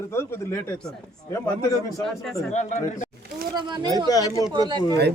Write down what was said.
కొద్దిగా లేట్ అవుతుంది. ఏం అంతే కదా, మీకు సమస్య ఉండదు. అయితే అప్పుడు.